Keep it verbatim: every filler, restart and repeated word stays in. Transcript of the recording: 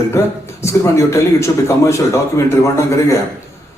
Script and you're telling it should be commercial, documentary வேண்டாங்கிறீங்க.